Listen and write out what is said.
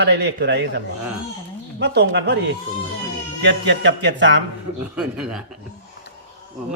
ได้เลขตัวใดจังซั่นบ่ มาตรงกันพอดี ตรงกันพอดี 77กับ73 นั่นแหละ.